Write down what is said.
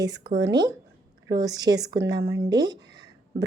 వేసుకొని రోస్ట్ చేసుకుందామండి.